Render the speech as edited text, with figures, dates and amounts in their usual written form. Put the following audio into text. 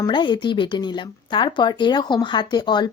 আমরা এতেই বেটে নিলাম। তারপর এরকম হাতে অল্প।